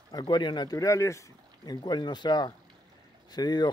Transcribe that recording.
Acuarios Naturales, en cual nos ha cedido.